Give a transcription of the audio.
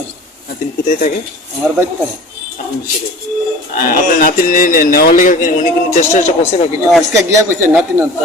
নাতিন কোথায় থাকে? আমার বাড়িতে। আপনার সাথে। আপনার নাতিন নেওয়ার লেগে কি উনি কোনো চেষ্টা টেষ্টা করছে বা কিছু? আজকে গিয়া কইছে নাতি না।